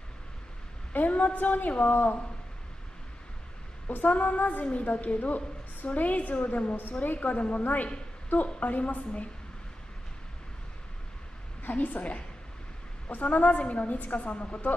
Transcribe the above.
閻魔帳には幼なじみだけどそれ以上でもそれ以下でもないとありますね。何それ。幼なじみのにちかさんのこと。